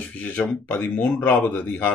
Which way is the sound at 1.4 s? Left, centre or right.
Left.